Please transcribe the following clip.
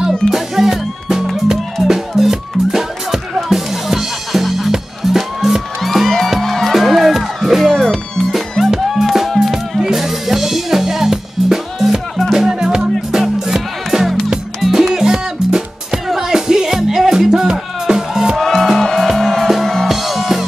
Andreas。 My name's TM。有個 Peanut 嘅，叫咩名啊？TM，everybody TM air guitar。